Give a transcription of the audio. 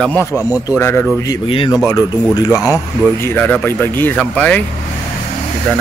Lama sebab motor dah ada 2 biji pagi ni, nampak duduk tunggu di luar oh. 2 biji dah ada pagi-pagi sampai. Kita.